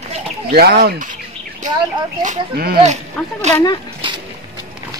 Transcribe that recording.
Ground. Brown or pink? Asa ko dana?